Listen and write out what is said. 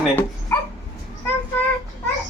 নে।